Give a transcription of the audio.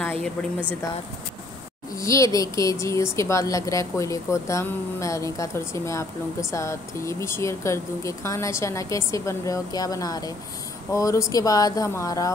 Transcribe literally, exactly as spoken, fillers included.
और बड़ी मज़ेदार। ये देखे जी, उसके बाद लग रहा है कोयले को दम। मैंने कहा थोड़ी सी मैं आप लोगों के साथ ये भी शेयर कर दूँ कि खाना शाना कैसे बन रहे हो, क्या बना रहे। और उसके बाद हमारा।